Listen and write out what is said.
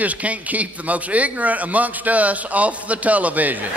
Just can't keep the most ignorant amongst us off the television.